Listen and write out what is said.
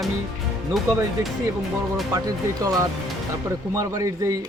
আমি নৌকা বাইচ দেখছি এবং বড় বড় পাটের যেই ট্রলার, তারপরে কুমারবাড়ির যেই